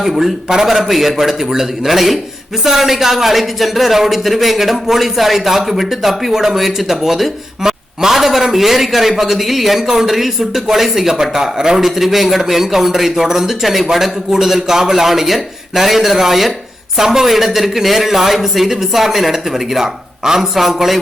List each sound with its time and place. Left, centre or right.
0.0 s a man's voice: centre